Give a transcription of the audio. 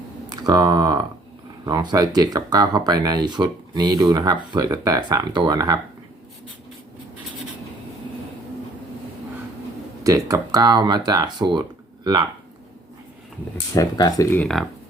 ก็ ลองใส่7กับ9เข้าไปในชุดนี้ดูนะครับเผื่อจะแตก3ตัวนะครับ7กับ9มาจากสูตรหลัก ใช้ปากกาสีอื่นนะครับ